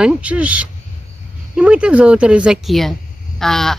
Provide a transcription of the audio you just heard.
Antes e muitas outras aqui. A